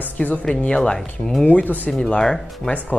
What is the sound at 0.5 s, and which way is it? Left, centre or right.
Speech, left.